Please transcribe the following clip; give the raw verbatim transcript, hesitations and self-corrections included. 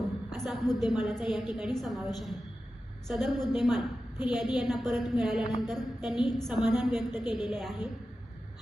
असा मुद्देमालाचा या ठिकाणी समावेश आहे. सदर मुद्देमाल फिर्यादी यांना परत मिळाल्यानंतर त्यांनी समाधान व्यक्त केलेले आहे.